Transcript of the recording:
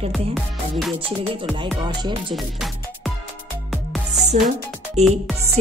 करते हैं और वीडियो अच्छी लगे तो लाइक और शेयर जरूर करें। स ए।